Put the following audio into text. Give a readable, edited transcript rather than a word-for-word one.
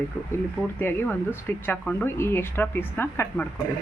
ಇಲ್ಲಿ ಪೂರ್ತಿಯಾಗಿ ಒಂದು ಸ್ಟಿಚ್ ಹಾಕ್ಕೊಂಡು ಈ ಎಕ್ಸ್ಟ್ರಾ ಪೀಸ್ನ ಕಟ್ ಮಾಡ್ಕೋಬೇಕು.